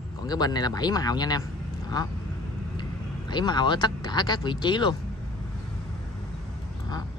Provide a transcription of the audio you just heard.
Còn cái bình này là 7 màu nha anh em. Đó. 7 màu ở tất cả các vị trí luôn. Đó.